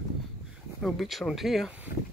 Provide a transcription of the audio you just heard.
No beach round here.